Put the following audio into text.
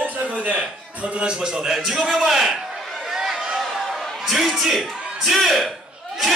大きな声でカウントダウンしましょうね。15秒前、11、10、9。